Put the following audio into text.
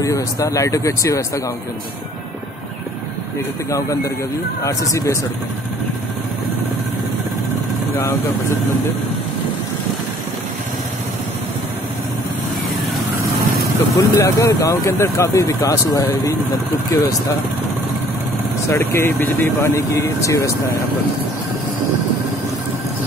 व्यवस्था, लाइटों की अच्छी व्यवस्था गांव के अंदर। देख सकते गांव के अंदर का view, RCC base सड़क है। गांव का प्रसिद्ध मंदिर। तो कुल मिलाकर गांव के अंदर काफ़ी विकास हुआ है अभी। नलकूप की व्यवस्था, सड़कें, बिजली, पानी की अच्छी व्यवस्था है यहाँ पर।